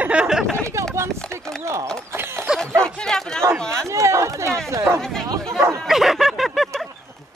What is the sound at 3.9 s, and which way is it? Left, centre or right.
Chatter, right.